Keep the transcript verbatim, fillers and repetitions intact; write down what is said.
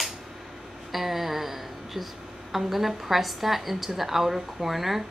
And just, I'm gonna press that into the outer corner.